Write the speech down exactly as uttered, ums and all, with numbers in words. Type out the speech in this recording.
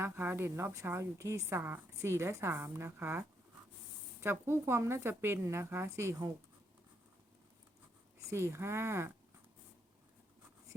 นะคะ เด่นรอบเช้าอยู่ที่สี่และสามนะคะ จับคู่ความน่าจะเป็นนะคะสี่หก สี่ห้า